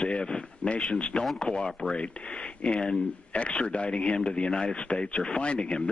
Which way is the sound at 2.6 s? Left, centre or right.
Left.